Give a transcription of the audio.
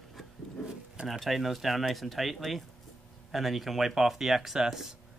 And now tighten those down nice and tightly, and then you can wipe off the excess.